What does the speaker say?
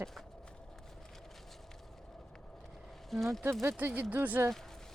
Ну, тебе тоді дуже.